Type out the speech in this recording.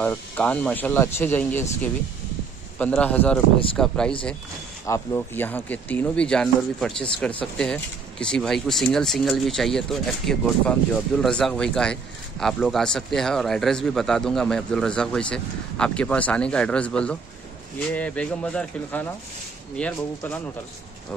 और कान माशाल्लाह अच्छे जाएंगे इसके भी। 15,000 रुपये इसका प्राइस है। आप लोग यहाँ के तीनों भी जानवर भी परचेस कर सकते हैं। किसी भाई को सिंगल सिंगल भी चाहिए तो FK goat farm जो अब्दुल रज़ाक भाई का है, आप लोग आ सकते हैं। और एड्रेस भी बता दूंगा मैं अब्दुल रज़ाक भाई से। आपके पास आने का एड्रेस बोल दो। ये बेगम बाज़ार फिलखाना, नियर बाबू पलान होटल।